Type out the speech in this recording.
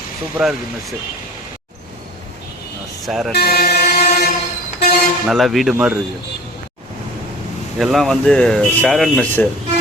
சூப்பராக இருக்குது மெஸ்ஸு. சேரன் நல்லா வீடு மாதிரி இருக்குது. எல்லாம் வந்து சேரன் மெஸ்ஸு.